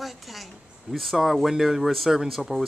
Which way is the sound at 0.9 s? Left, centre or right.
Centre.